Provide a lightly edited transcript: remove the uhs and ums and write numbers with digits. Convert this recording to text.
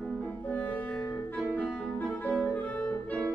(no speech)